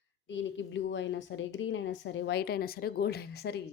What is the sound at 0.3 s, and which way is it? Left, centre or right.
A woman's voice, left.